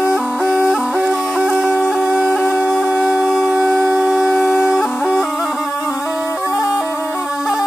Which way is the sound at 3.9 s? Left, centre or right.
Centre.